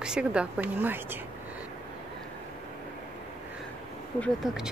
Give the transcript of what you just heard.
Всегда, понимаете. Уже так.